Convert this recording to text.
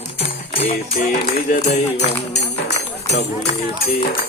యేసే నిజ దైవం, ప్రభు యేసే.